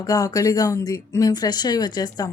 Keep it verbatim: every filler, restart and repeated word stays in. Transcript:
బాగా ఆకలిగా ఉంది, మేము ఫ్రెష్ అయి వచ్చేస్తాం.